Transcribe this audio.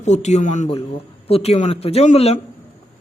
প্রতীয়মান বলবো, প্রতীয়মান উৎপাদক। যেমন বললাম।